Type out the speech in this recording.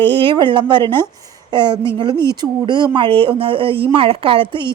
വെള്ളം വരണ്. നിങ്ങളും ഈ ചൂട് മഴ ഒന്ന് ഈ മഴക്കാലത്ത് ഈ